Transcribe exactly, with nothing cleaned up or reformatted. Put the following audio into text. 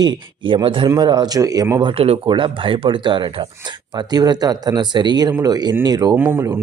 యమధర్మరాజు, యమభటులు కూడా భయపడతారట. పతివ్రత తన శరీరంలో ఎన్ని రోమములు.